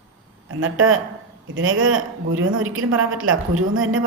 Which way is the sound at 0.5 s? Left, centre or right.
Right.